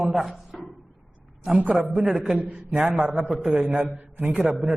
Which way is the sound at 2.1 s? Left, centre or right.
Centre.